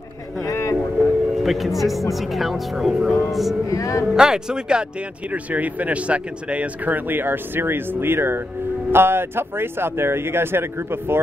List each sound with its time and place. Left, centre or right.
0.4 s a sound: left
1.3 s speech: centre
3.6 s speech: left
4.1 s speech: centre
5.3 s speech: right